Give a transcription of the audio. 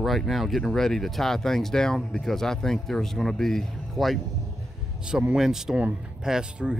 Right now, getting ready to tie things down because I think there's going to be quite some windstorm pass through.